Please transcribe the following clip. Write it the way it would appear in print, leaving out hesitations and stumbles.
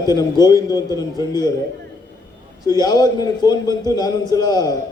ಮತ್ತು ನಮ್ಮ ಗೋವಿಂದು ಅಂತ ನನ್ನ ಫ್ರೆಂಡ್ ಇದ್ದಾರೆ. ಸೊ ಯಾವಾಗ ನನಗೆ ಫೋನ್ ಬಂತು, ನಾನೊಂದ್ಸಲ.